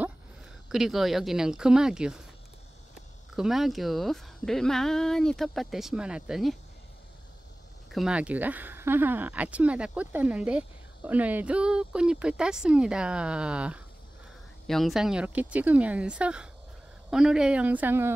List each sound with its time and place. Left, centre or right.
0.7 s speech: centre
3.3 s speech: centre
7.9 s speech: centre